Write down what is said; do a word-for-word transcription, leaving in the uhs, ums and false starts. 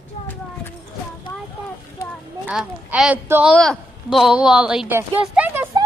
Ha, evet doğru. Doğru vallahi de. Göster göster.